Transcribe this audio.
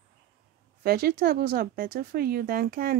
Vegetables are better for you than candy.